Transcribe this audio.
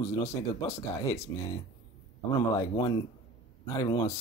You know what I'm saying? Because Busta got hits, man. I remember like one, not even one.